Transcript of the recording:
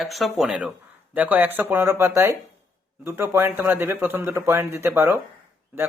115। দেখো 115 পাতায় দুটো পয়েন্ট তোমরা দেবে, প্রথম দুটো পয়েন্ট দিতে পারো। দেখো।